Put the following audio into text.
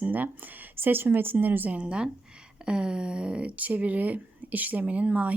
Seçme metinler üzerinden çeviri işleminin mahiyeti.